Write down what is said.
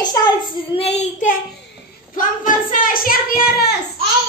Arkadaşlar, sizinle birlikte pompon savaşı yapıyoruz.